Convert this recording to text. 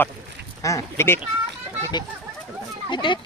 เด็กๆ เด็กๆ เด็กๆ